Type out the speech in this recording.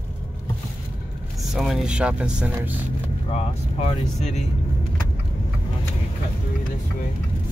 So many shopping centers. Ross, Party City. I want you to cut through this way.